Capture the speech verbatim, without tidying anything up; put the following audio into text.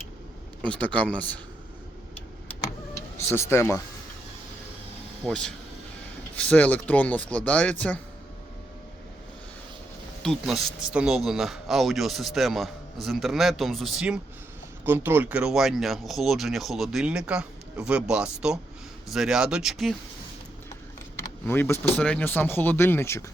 Ось така в нас система. Ось. Все електронно складається. Тут у нас встановлена аудіосистема з інтернетом, з усім. Контроль керування охолодження холодильника, Webasto, зарядочки. Ну і безпосередньо сам холодильничок.